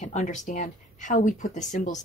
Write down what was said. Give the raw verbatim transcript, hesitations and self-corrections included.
Can understand how we put the symbols.